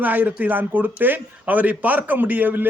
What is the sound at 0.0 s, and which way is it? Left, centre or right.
A man's voice, right.